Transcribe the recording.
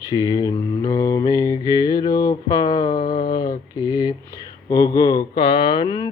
ছিন্ন মেঘের ফাঁকে। ওগো কাণ্ড।